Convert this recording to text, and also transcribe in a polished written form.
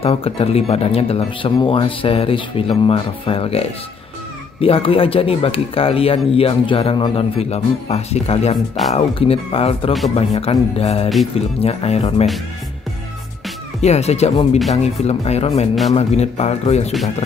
Atau keterlibatannya dalam semua series film Marvel, guys. Diakui aja nih, bagi kalian yang jarang nonton film, pasti kalian tahu Gwyneth Paltrow kebanyakan dari filmnya Iron Man. Ya, sejak membintangi film Iron Man, nama Gwyneth Paltrow yang sudah